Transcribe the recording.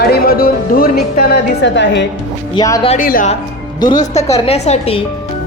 गाडीमधून धूर निघताना दिसत आहे. या गाडीला दुरुस्त करण्यासाठी.